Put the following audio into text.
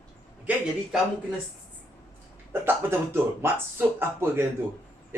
Okey, jadi kamu kena letak betul-betul. Maksud apa kan tu?